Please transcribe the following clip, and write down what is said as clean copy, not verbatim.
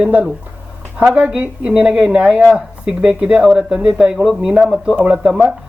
ಎಂದಲು. ಹಾಗಾಗಿ ನಿನಗೆ ನ್ಯಾಯ ಸಿಗಬೇಕಿದೆ. ಅವರ ತಂದೆ ತಾಯಿಗಳು ಮೀನಾ ಮತ್ತು ಅವಳ ತಮ್ಮ.